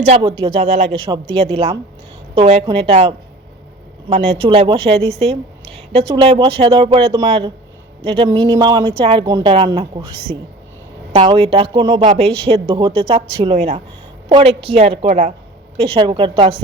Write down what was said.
যাবতীয় যা যা লাগে সব দিয়ে দিলাম। তো এখন এটা মানে চুলায় বসায় দিছি। এটা চুলায় বসায় দেওয়ার পরে তোমার এটা মিনিমাম আমি 4 ঘন্টা রান্না করছি, তাও এটা কোনোভাবেই সেদ্ধ হতে চাচ্ছিলই না। পরে কি আর করা, প্রেশার কুকার তো আছে।